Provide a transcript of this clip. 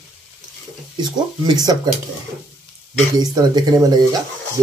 इसको मिक्सअप करते हैं। देखिए इस तरह देखने में लगेगा।